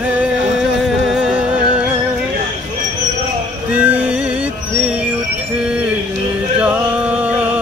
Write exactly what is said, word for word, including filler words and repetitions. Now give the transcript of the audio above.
तिथि उठ जा।